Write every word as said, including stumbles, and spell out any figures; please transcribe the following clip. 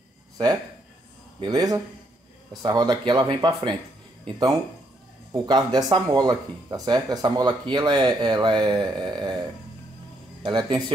certo? Beleza? Essa roda aqui ela vem para frente. Então, por causa dessa mola aqui, tá certo? Essa mola aqui ela é, ela é, é, ela é tensionada.